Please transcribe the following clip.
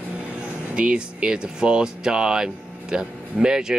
This is the first time the measure.